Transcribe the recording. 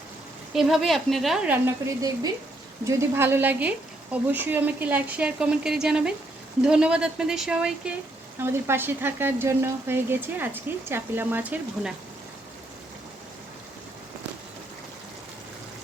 এভাবে আপনারা রান্না করে দেখবেন। যদি ভালো লাগে অবশ্যই আমাকে like, share, comment করে জানাবেন। ধন্যবাদ আপনাদের সবাইকে আমাদের পাশে থাকার জন্য। হয়ে গেছে আজকে চাপিলা মাছের ভুনা।